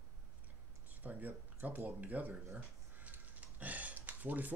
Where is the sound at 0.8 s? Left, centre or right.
Right.